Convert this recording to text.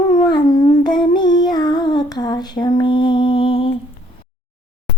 అందని ఆకాశమే.